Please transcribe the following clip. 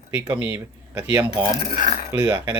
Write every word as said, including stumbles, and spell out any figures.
พริกก็มีกระเทียมหอมเกลือแค่นั้น